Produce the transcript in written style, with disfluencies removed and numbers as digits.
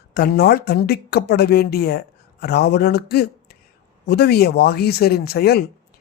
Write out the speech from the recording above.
தன்னால் தண்டிக்கப்பட வேண்டிய ராவணனுக்கு உதவிய வாகீசரின் செயல்.